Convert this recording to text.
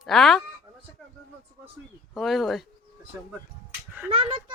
आ, होय होय. 100.